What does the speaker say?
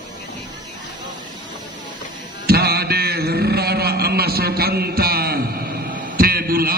Tade rara' masokanta te bulaan